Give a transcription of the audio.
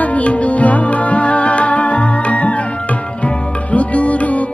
හිඳුවා. රුදුරු.